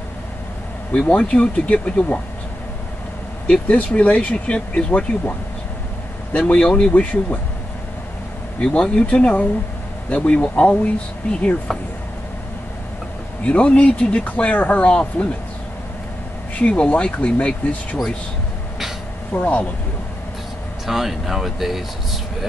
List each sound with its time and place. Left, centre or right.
0.9 s speech: centre
3.6 s speech: left
6.3 s speech: centre
8.6 s speech: centre
13.5 s speech: centre
16.5 s speech: left
19.3 s speech: left
20.8 s speech: centre